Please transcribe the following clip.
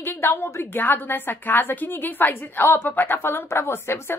Ninguém dá um obrigado nessa casa, que ninguém faz isso. Ó, papai tá falando pra você, você